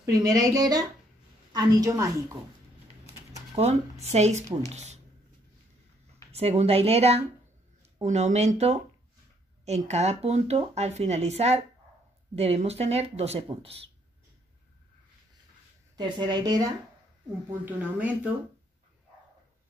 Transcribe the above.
Primera hilera, anillo mágico con 6 puntos. Segunda hilera, un aumento en cada punto. Al finalizar debemos tener 12 puntos. Tercera hilera, un punto, un aumento.